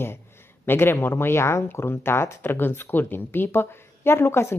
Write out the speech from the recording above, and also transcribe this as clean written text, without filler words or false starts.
Maigret mormăia încruntat, trăgând scurt din pipă, iar Lucas.